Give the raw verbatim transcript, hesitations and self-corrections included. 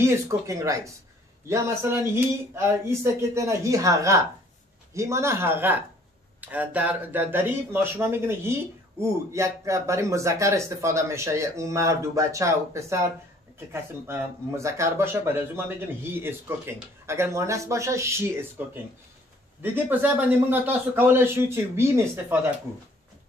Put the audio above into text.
He is cooking rice. یا مثلا he ایسته که تنه he هغه، he معنی هغه. در در دری ما شما می‌گیم he او یک برای مذکر استفاده می‌شه، او مرد و بچه و پسر که کسی مذکر باشه، برای از ما می‌گیم he is cooking. اگر مؤنث باشه she is cooking. د دې په ځای باندې موږ تاسو کولای شو چې we می استفاده کو.